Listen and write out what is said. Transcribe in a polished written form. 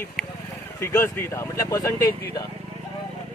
Figures दिता, म्हटल्यार percentage दिता.